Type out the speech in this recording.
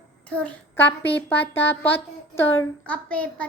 থর। কাপে পাতা পত্তর। কাপে।